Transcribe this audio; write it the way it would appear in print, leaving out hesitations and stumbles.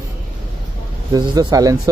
This is the silencer.